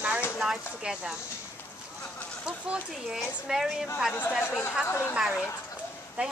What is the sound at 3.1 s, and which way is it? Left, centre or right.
Speech, centre.